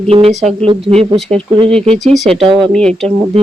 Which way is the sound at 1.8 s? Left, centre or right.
Right.